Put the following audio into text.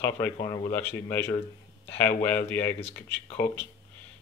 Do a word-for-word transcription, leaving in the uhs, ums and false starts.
Top right corner will actually measure how well the egg is cooked.